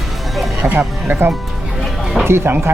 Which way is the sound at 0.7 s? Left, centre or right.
Right.